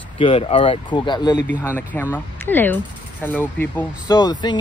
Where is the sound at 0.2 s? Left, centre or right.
Centre.